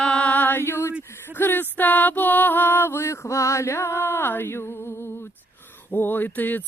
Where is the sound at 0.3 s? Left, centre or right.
Left.